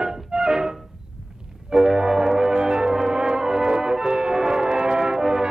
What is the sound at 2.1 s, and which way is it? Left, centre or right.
Brass instrument, centre.